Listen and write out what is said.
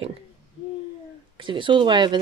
Because if it's all the way over